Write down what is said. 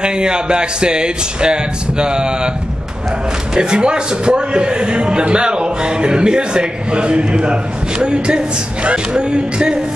Hanging out backstage at If you want to support the metal and the music, show your tits. Show your tits.